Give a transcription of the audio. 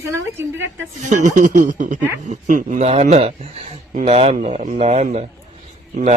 আমাকে চিমটি কাটতে আসছিল না? না না না না না না না।